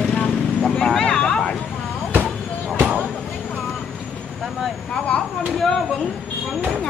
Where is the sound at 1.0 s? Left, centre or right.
Centre.